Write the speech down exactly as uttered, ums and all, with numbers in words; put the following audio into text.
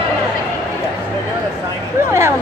We only have a